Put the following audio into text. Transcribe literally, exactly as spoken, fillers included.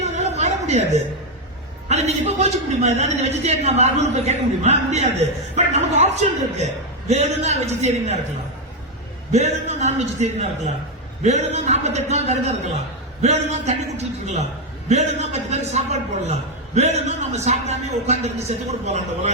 மாற முடியாது. அதை நீங்க இப்ப கோச்சிக்க முடியுமா? ஏதாவது நீங்க வெஜிடேரியனா மாறணும்னு இப்ப கேட்க முடியுமா? முடியாது. பட் நமக்கு ஆப்ஷன் இருக்கு. வேணும்னா வெஜிடேரியனா இருக்கலாம், வேணும்னா நான் வெஜிடேரியனா இருக்கலாம், வேணும்னா நாற்பத்தெட்டு நாள் விரதம் இருக்கலாம், வேணும்னா தண்ணி குடிச்சிட்டு இருக்கலாம், வேணும்னா பத்து பேருக்கு சாப்பாடு போடலாம், வேணும்னா நம்ம சாப்பிடாம உட்கார்ந்து இருந்து செத்து கூட போகலாம் அந்த உலகத்துல.